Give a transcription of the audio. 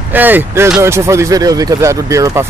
Hey, there is no intro for these videos because that would be a ripoff.